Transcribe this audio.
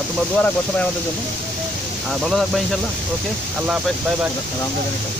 তোমরা দোয়া রাখবো সবাই আমাদের জন্য, আর ভালো থাকবে ইনশাল্লাহ। ওকে, আল্লাহ হাফেজ, বাই বাই।